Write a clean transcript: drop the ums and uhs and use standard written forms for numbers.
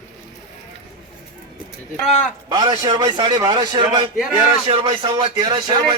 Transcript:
1200 रुपये, 1250 रुपये, 1300 रुपये, 1325 रुपये.